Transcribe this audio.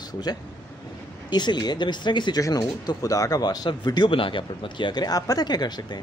सोचा? इसलिए जब इस तरह की सिचुएशन हो तो खुदा का वास्ता वीडियो बना के अपलोड मत किया करें। आप पता क्या कर सकते हैं?